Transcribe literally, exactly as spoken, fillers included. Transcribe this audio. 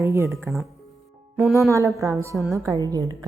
കഴുകിയെടുക്കണം. മൂന്നോ നാലോ പ്രാവശ്യം ഒന്ന് കഴുകിയെടുക്കണം.